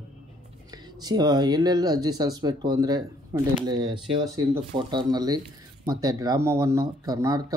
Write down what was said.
ಸೇವಾ ಎಲ್ಲೆಲ್ಲಿ ಅರ್ಜಿ ಸಲ್ಲಿಸಬೇಕು ಅಂದರೆ ನೋಡಿ, ಇಲ್ಲಿ ಸೇವಾ ಸಿಂಧು ಪೋರ್ಟಲ್ನಲ್ಲಿ ಮತ್ತು ಗ್ರಾಮವನ್ನು ಕರ್ನಾಟಕ.